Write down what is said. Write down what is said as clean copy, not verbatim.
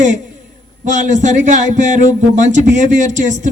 వాళ్ళు సరిగా అయిపోయారు, మంచి బిహేవియర్ చేస్తున్నారు.